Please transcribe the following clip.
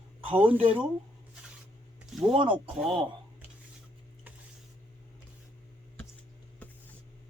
가운데로 모아놓고.